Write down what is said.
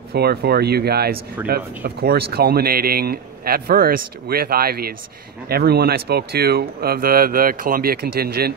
For you guys. Pretty much. Of course, culminating at first with Ivy's. Everyone I spoke to of the Columbia contingent.